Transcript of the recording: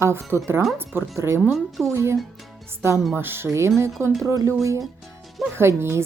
Автотранспорт ремонтує, стан машини контролює, механізм.